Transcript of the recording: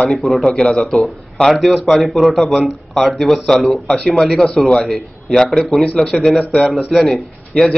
पाणी पुरवठा केला जातो. 8 दिवस पाणी पुरवठा बंद, 8 दिवस चालू अशी मालिका सुरू आहे. याकडे कोणीच लक्ष देण्यास तयार नसल्याने या.